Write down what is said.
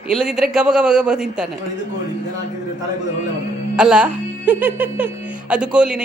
ಇಲ್ಲದಿದ್ರೆ ಗಬ ಗಬ ಗಬ ತಿಂತಾನೆ. ಇದು ಕೋಳಿ ಇದೆಲ್ಲ ಹಾಕಿದ್ರೆ ತಲೆ ಕೂದಲು ಒಳ್ಳೆ ಬರ್ತದೆ. ಅಲ್ಲ, ಅದು ಕೋಲಿನ.